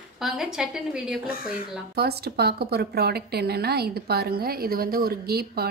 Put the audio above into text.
வாங்க சட்டுன்னு வீடியோக்குள்ளே போயிடலாம். ஃபர்ஸ்ட் பார்க்க போகிற ப்ராடக்ட் என்னென்னா இது பாருங்கள். இது வந்து ஒரு கீ.